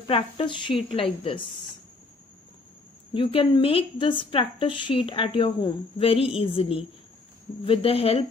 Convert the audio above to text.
Practice sheet like this. You can make this practice sheet at your home very easily with the help